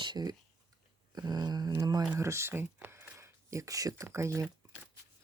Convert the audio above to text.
Чи немає грошей, якщо така є.